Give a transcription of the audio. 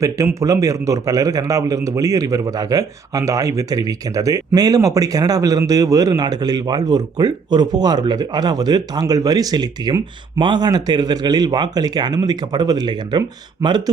பெற்றும் புலம்பெயர்ந்தோர் பலர் கனடாவிலிருந்து வெளியேறி வருவதாக அந்த ஆய்வு தெரிவிக்கின்றது. மேலும் அப்படி கனடாவிலிருந்து வேறு நாடுகளில் வாழ்வோருக்குள் ஒரு புகார் உள்ளது. அதாவது தாங்கள் வரி செலுத்தியும் மாகாண தேர்தல்களில் வாக்களிக்க அனுமதிக்கப்படுவதில்லை என்றும் மருத்துவ